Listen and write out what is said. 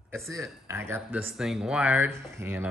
That's it. I got this thing wired, and